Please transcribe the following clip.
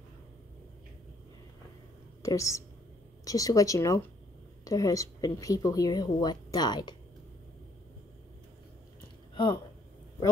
There's, just to let you know, there has been people here who have died. Oh.